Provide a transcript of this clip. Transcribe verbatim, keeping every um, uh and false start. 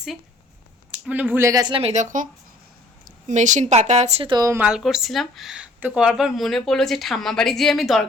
মানে ভুলে গেছিলাম। এই দেখো মেশিন পাতা আছে, তো মাল করছিলাম, তো করার পর মনে পড়লো যে ঠাম্মা বাড়ি যেয়ে আমি দরকার।